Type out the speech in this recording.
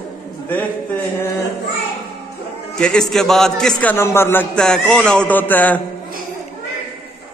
देखते हैं कि इसके बाद किसका नंबर लगता है, कौन आउट होता है।